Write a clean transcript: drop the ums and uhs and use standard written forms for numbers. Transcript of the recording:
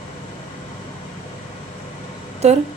तर.